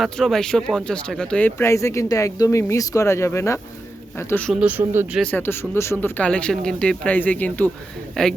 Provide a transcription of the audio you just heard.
মাত্র 2250 টাকা। তো এই প্রাইসে কিন্তু একদমই মিস করা যাবে না। এত সুন্দর সুন্দর ড্রেস, এত সুন্দর সুন্দর কালেকশন কিন্তু এই প্রাইসে কিন্তু।